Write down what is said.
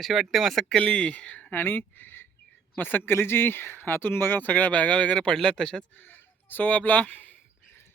अशी वाटते मसक्कली. आणि मसक्कलीची आतून बघा, सगळ्या बॅगा वगैरे पडल्यात तशाच. सो आपला.